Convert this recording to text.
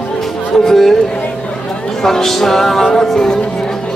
Ποτέ θα ξαναδώ.